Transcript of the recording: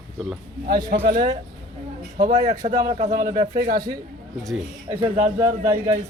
আজ সকালে সবাই একসাথে আমরা কাঁচামালের ব্যবসায়িক আসি। জি। এসে যার যার জায়গায়।